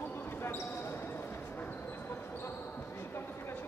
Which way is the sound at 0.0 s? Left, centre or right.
Left.